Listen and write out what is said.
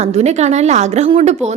നന്ദുവിനെ കാണാനുള്ള ആഗ്രഹം കൊണ്ട് പോകുന്ന.